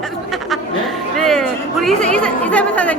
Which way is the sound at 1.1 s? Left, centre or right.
Centre.